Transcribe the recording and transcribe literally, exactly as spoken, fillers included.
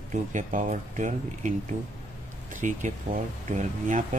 To के power twelve into three के power twelve. यहाँ पर।